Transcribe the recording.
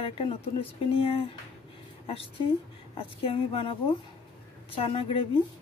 একটা নতুন রেসিপি নিয়ে আসছি। আজকে আমি বানাবো চানা গ্রেভি।